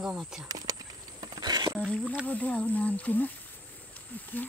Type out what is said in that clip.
ମାଛ ସରିଗଲା ବୋଧେ, ଆଉ ନାହାନ୍ତି ନା। ଦେଖିବା।